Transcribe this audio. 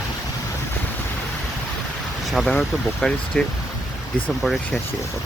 সাধারণত বুখারেস্টে ডিসেম্বরের শেষে।